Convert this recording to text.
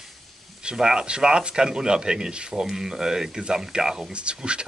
Schwarz kann unabhängig vom Gesamtgarungszustand.